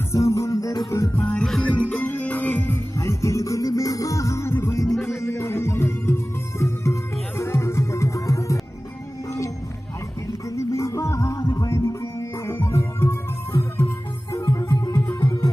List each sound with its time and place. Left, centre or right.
0.1 s music: left
1.1 s music: left
1.4 s music: centre
3.0 s music: left
10.5 s music: left
14.3 s music: left